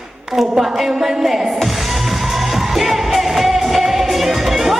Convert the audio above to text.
Опа, МНС.